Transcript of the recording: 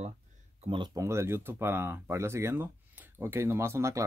Como los pongo del YouTube para irla siguiendo. Ok, nomás una aclaración.